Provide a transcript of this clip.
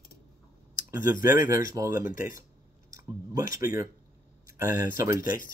It's a very, very small lemon taste. Much bigger strawberry taste.